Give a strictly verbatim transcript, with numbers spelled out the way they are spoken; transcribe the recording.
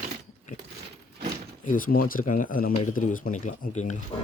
இது சும்மா வச்சுருக்காங்க, அதை நம்ம எடுத்துகிட்டு யூஸ் பண்ணிக்கலாம். ஓகேங்களா?